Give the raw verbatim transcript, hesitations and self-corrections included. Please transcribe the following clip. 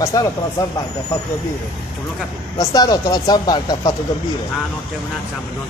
Ma stanotte la zampante ha fatto dormire. Non ho capito. La stanotte la zampante ha fatto dormire. Ah, notte una zampa, non.